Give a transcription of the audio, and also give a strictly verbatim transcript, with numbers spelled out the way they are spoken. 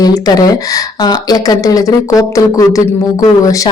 ಹೇಳ್ತಾರೆ. ಯಾಕಂತ ಹೇಳಿದ್ರೆ ಕೋಪದಲ್ಲಿ ಕೂದಿದ್ ಮೂಗು.